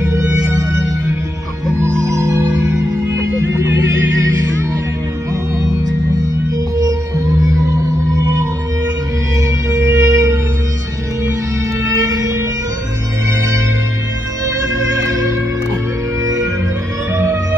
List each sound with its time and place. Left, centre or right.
0.0 s music: right
6.8 s music: right
9.4 s music: right
11.8 s music: right
14.4 s music: right
17.1 s music: right